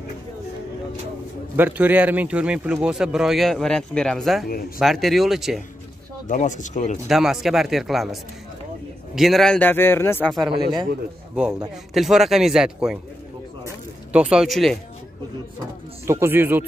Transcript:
Bir 4,5 ming, 4 ming puli bo'lsa, bir oyga variant qilib beramiz, a? Barter yo'lichi? Damasga chiqaveradi. Damasga barter qilamiz. General доверенность оформление bo'ldi. Telefon raqamingizni aytib qo'ying. 93 900.